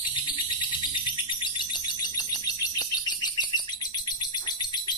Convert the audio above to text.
(no speech)